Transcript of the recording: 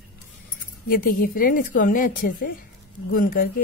ये देखिए फ्रेंड, इसको हमने अच्छे से गूंद करके।